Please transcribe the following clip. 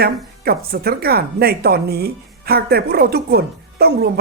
มป์กับสถานการณ์ในตอนนี้ หากแต่พวกเราทุกคนต้องรวม